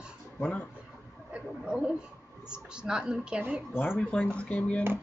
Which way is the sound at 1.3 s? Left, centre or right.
Centre.